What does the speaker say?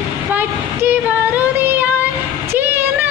വറ്റി വറുതിയായി.